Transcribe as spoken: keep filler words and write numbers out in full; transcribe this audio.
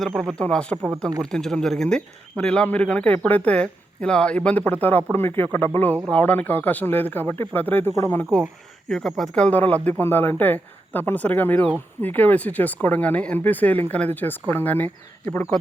ప్రభుత్వం, రాష్ట్ర ప్రభుత్వం గుర్తించడం జరిగింది. మరి ఇలా మీరు కనుక ఎప్పుడైతే ఇలా ఇబ్బంది పడతారో అప్పుడు మీకు ఈ యొక్క డబ్బులు రావడానికి అవకాశం లేదు. కాబట్టి ప్రతి రైతు కూడా మనకు ఈ యొక్క పథకాల ద్వారా లబ్ధి పొందాలంటే తప్పనిసరిగా మీరు ఈకేవైసీ చేసుకోవడం కానీ, ఎన్పిసిఐ లింక్ అనేది చేసుకోవడం కానీ, ఇప్పుడు కొత్త.